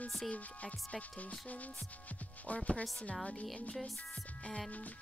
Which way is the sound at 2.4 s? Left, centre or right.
Left.